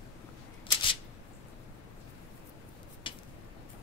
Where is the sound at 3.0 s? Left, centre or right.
Centre.